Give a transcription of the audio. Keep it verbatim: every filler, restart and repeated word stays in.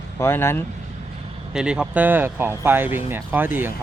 เพราะฉะนั้น เฮลิคอปเตอร์ของ Fly Wing เนี่ยข้อดีของเขา